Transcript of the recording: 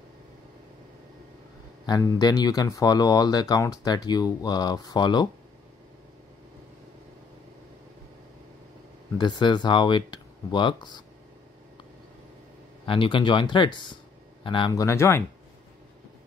And then you can follow all the accounts that you follow. This is how it works. And you can join threads, and I'm gonna join.